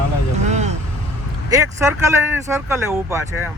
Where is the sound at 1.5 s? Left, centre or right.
Centre.